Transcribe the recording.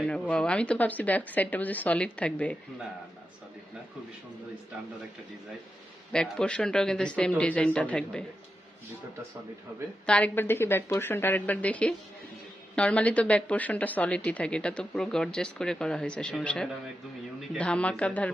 Wow, আমি তো ভাবছি ব্যাক সাইডটা বুঝি সলিড থাকবে। না না, সলিড না, খুবই সুন্দর স্ট্যান্ডার্ড একটা ডিজাইন। ব্যাক পোরশনটাও কিন্তু সেম ডিজাইনটা থাকবে, ভিতরটা সলিড হবে। তো আরেকবার দেখি ব্যাক পোরশনটা, আরেকবার দেখি। নরমালি তো ব্যাক পোরশনটা সলিডই থাকে, এটা তো পুরো গর্জিয়াস করে করা হয়েছে। সংসার একদম ইউনিক, ধামাকাদার।